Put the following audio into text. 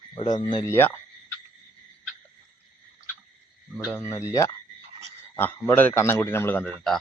ഇവിടെ ഒന്നുമില്ല, ഇവിടെ ഒന്നുമില്ല. ആ, ഇവിടെ ഒരു കണ്ണൻകുട്ടി നമ്മൾ കണ്ടിട്ടാ.